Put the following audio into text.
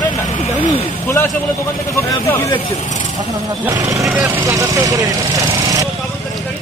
খোলা আছে বলে দোকান থেকে সব।